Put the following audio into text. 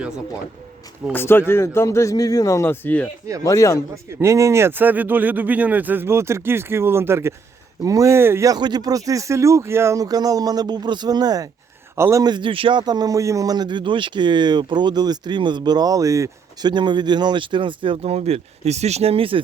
Я заплакав. Ну, от реально, Кстати, там десь мівіна в нас є. Ні, в нас Мар'ян, є, в нас є. Ні, це від Ольги Дубініної, це з Білоцерківської волонтерки. Я хоч і простий селюк, ну, канал у мене був про свиней. Але ми з дівчатами моїми, у мене дві дочки, проводили стріми, збирали. І сьогодні ми відігнали 14-й автомобіль. І з січня місяця.